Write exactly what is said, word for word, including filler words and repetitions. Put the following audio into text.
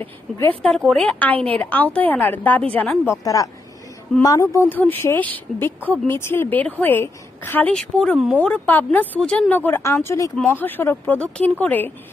গ্রেফতার করে আইনের আওতায় আনার দাবি জানান বক্তারা। মানববন্ধন শেষ বিক্ষোভ মিছিল বের হয়ে খালিশপুর মোড় পাবনা সুজাননগর আঞ্চলিক মহাসড়ক প্রদক্ষিণ করে।